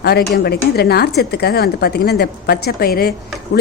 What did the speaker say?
ஆரோக்கியம் கிடைக்கும். இதில் நார்ச்சத்துக்காக வந்து பார்த்திங்கன்னா இந்த பச்சை பயிறு,